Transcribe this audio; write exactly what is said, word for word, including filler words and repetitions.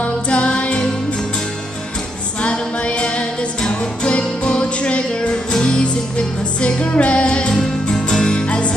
Time. Slide of my hand is now a quick pull trigger, reason with my cigarette. As